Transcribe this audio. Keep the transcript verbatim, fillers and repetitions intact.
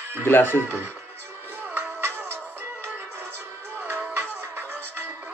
Glasses पे।